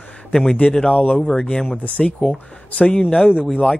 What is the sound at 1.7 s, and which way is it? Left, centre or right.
Speech, left.